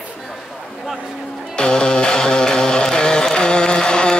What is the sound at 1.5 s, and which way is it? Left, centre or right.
Music, left.